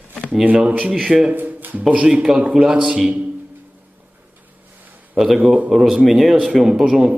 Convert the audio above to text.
Nie nauczyli się Bożej kalkulacji. Dlatego rozmieniają swoją Bożą